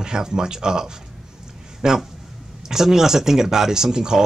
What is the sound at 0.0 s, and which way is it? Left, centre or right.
Speech, centre.